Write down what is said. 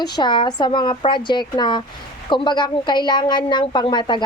Siya sa mga project na kumbaga kung kailangan ng pangmatagal.